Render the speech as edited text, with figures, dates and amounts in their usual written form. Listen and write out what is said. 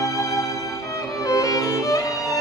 (no speech)